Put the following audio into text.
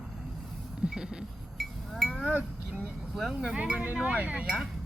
กินเฟืองแม่ บ่แม่นน้อยๆ แม่ยะ